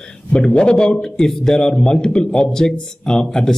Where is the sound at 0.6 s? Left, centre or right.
Centre.